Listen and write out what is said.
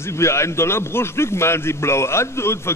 Sie mir 1 Dollar pro Stück, malen Sie blau an und